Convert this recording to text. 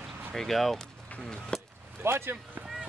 There you go. Watch him.